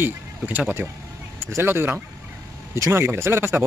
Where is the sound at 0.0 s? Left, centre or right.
Right.